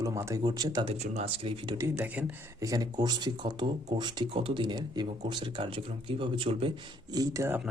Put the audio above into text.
মাথায় ঘুরছে, তাদের জন্য আজকের এই ভিডিওটি। দেখেন, এখানে কোর্স ফি কত, কোর্সটি কত দিনের এবং কোর্সের কার্যক্রম কীভাবে চলবে, এইটা আপনার।